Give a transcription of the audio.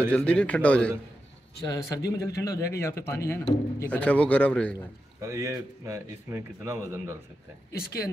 जल्दी नहीं ठंडा हो जाएगा? सर्दियों में जल्दी ठंडा हो जाएगा, यहाँ पे पानी है ना ये। अच्छा, वो गर्म रहेगा। ये इसमें कितना वजन डाल सकते हैं? इसके?